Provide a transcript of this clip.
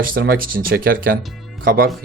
Kolaylaştırmak için çekerken kabak.